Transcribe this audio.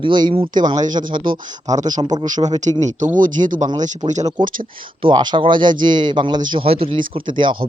যদিও এই মুহূর্তে বাংলাদেশের সাথে হয়তো ভারতের সম্পর্ক সেভাবে ঠিক নেই, তবুও যেহেতু বাংলাদেশি পরিচালক করছেন, তো আশা করা যায় যে বাংলাদেশে হয়তো রিলিজ করতে দেওয়া হবে।